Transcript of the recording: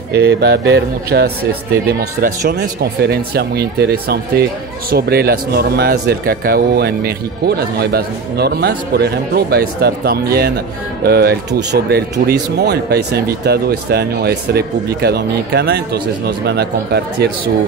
Va a haber muchas demostraciones, conferencia muy interesante sobre las normas del cacao en México, las nuevas normas, por ejemplo. Va a estar también sobre el turismo. El país invitado este año es República Dominicana, entonces nos van a compartir su